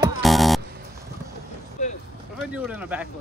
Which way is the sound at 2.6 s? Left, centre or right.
Centre.